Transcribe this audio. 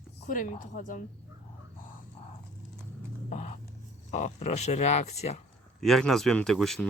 Kury mi tu chodzą. O, proszę, reakcja. Jak nazwiemy tego silnika?